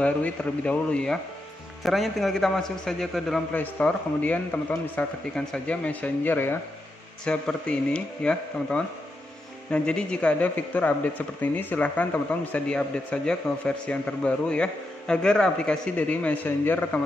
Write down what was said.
Barui terlebih dahulu ya. Caranya tinggal kita masuk saja ke dalam Play Store, kemudian teman-teman bisa ketikkan saja Messenger ya, seperti ini ya teman-teman. Nah, jadi jika ada fitur update seperti ini, silahkan teman-teman bisa diupdate saja ke versi yang terbaru ya, agar aplikasi dari Messenger teman-teman.